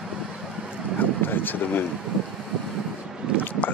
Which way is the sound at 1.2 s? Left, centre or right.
Left.